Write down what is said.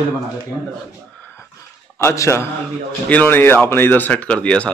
बना रखे हैं। अच्छा, इन्होंने ये आपने इधर सेट कर दिया सारा।